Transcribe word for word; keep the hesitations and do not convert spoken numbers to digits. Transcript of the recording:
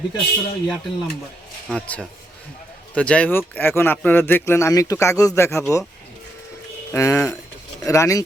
বিকাশ করা Airtel number. আচ্ছা, তো যাই হোক, এখন আপনারা দেখলেন, আমি একটু কাগজ দেখাবো। রানিং।